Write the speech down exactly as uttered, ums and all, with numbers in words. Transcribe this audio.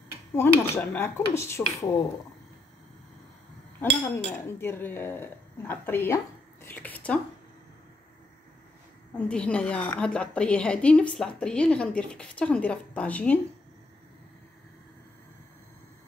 وغنرجع معكم باش تشوفوا. أنا غندير العطريه في الكفتة. عندي هنايا هاد العطريه هادي نفس العطريه اللي غندير في الكفتة غنديرها في الطاجين.